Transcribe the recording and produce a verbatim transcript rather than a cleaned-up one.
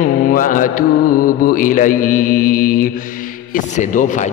व अतूबु इलैहि। इससे दो फायदे।